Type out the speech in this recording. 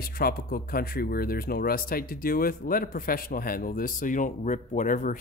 Tropical country where there's no Rustite to deal with, let a professional handle this so you don't rip whatever